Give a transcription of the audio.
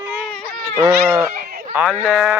Anne.